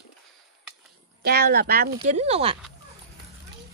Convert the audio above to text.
Cao là 39 luôn ạ.